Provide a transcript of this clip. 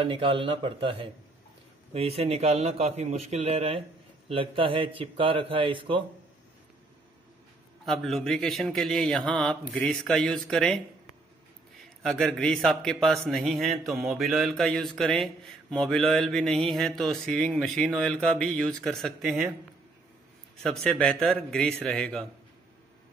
निकालना पड़ता है। तो इसे निकालना काफ़ी मुश्किल रह रहा है, लगता है चिपका रखा है इसको। अब लुब्रिकेशन के लिए यहाँ आप ग्रीस का यूज़ करें। अगर ग्रीस आपके पास नहीं है तो मोबिल ऑयल का यूज़ करें। मोबिल ऑयल भी नहीं है तो sewing machine oil का भी यूज़ कर सकते हैं। सबसे बेहतर ग्रीस रहेगा।